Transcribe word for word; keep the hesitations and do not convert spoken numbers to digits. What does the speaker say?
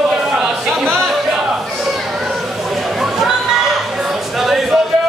Come on, Matt!